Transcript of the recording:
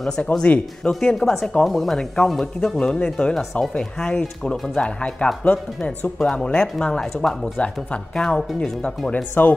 Nó sẽ có gì? Đầu tiên các bạn sẽ có một cái màn hình cong với kích thước lớn lên tới là 6,2 inch, độ phân giải là 2K Plus, tấm nền Super AMOLED mang lại cho các bạn một giải tương phản cao cũng như chúng ta có màu đen sâu.